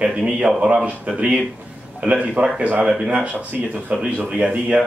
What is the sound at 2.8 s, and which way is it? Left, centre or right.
Speech, centre.